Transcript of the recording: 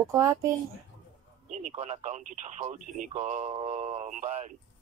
Uko wapi? Mi niko na kaunti tofauti, niko mbali.